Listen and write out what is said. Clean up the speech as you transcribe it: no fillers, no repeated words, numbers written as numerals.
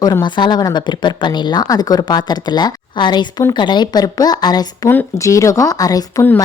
ஒரு மசாலாவை நம்ம ப்ரிப்பேர் பண்ணிடலாம். அதுக்கு ஒரு பாத்திரத்தில் அரை ஸ்பூன் கடலைப்பருப்பு, அரை ஸ்பூன் ஜீரகம், அரை ஸ்பூன்.